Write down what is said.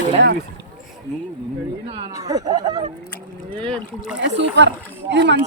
Super. ఇది మంచి.